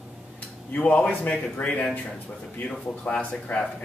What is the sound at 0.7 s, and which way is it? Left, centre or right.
Speech, left.